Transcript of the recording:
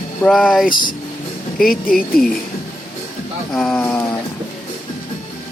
Price 880.